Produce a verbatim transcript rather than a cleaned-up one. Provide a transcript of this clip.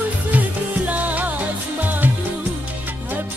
Segelas madu.